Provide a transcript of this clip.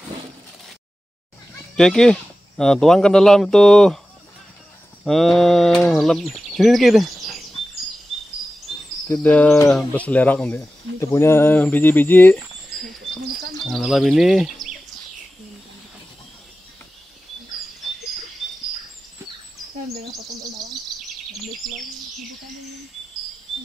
Okey, Ki. Tuangkan dalam itu, dalam sini sikit ni. Tidak berselerak nanti. Dia punya biji-biji. Nah, dalam ini. Kan dengan potong daun bawang.